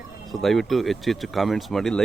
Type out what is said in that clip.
So ದಯವಿಟ್ಟು ಹೆಚ್ಚು ಹೆಚ್ಚು ಕಾಮೆಂಟ್ಸ್ ಮಾಡಿ.